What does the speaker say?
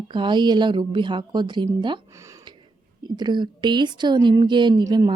ಕಾಯಿ ಎಲ್ಲ ರುಬ್ಬಿ ಹಾಕೋದ್ರಿಂದ ಇದ್ರ ಟೇಸ್ಟ್ ನಿಮಗೆ ನೀವೇ.